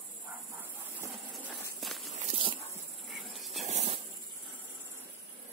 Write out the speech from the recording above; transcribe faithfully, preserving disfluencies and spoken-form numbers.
Шесть.